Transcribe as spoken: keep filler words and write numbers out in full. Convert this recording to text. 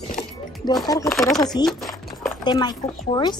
Veo tarjeteros así de Michael Kors.